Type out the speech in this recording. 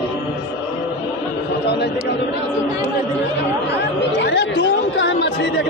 अरे तुम कहाँ मछली देख।